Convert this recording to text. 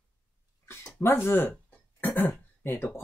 まず、こ